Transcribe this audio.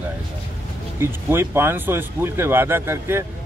आएगा कि कोई 500 स्कूल के वादा करके।